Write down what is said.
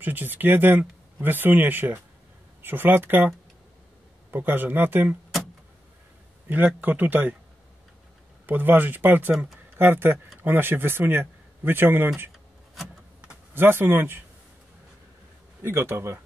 Przycisk 1, wysunie się szufladka, pokażę na tym i lekko tutaj podważyć palcem kartę, ona się wysunie, wyciągnąć, zasunąć i gotowe.